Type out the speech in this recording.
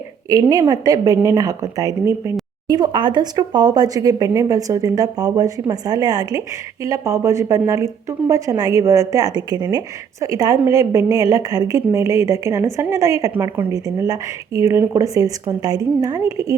ಎಣ್ಣೆ ಮತ್ತು ಬೆಣ್ಣೆನ ಹಾಕ್ಕೊತಾ ಇದ್ದೀನಿ. ಬೆಣ್ಣೆ ನೀವು ಆದಷ್ಟು ಪಾವ್ ಭಾಜಿಗೆ ಬೆಣ್ಣೆ ಬಳಸೋದ್ರಿಂದ ಪಾವ್ ಭಾಜಿ ಮಸಾಲೆ ಆಗಲಿ ಇಲ್ಲ ಪಾವ್ ಭಾಜಿ ಬನ್ನಾಗಲಿ ತುಂಬ ಚೆನ್ನಾಗಿ ಬರುತ್ತೆ ಅದಕ್ಕೇನೆ. ಸೊ ಇದಾದಮೇಲೆ ಬೆಣ್ಣೆ ಎಲ್ಲ ಕರಗಿದ ಮೇಲೆ ಇದಕ್ಕೆ ನಾನು ಸಣ್ಣದಾಗಿ ಕಟ್ ಮಾಡ್ಕೊಂಡಿದ್ದೀನಲ್ಲ ಈರುಳ್ಳಿನೂ ಕೂಡ ಸೇರಿಸ್ಕೊತಾ ಇದ್ದೀನಿ. ನಾನಿಲ್ಲಿ.